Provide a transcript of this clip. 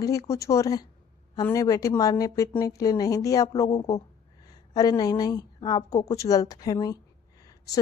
ही कुछ और है। हमने बेटी मारने पीटने के लिए नहीं दी आप लोगों को। अरे नहीं नहीं, आपको कुछ गलतफहमी।